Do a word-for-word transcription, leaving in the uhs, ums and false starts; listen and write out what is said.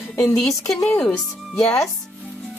In these canoes, yes?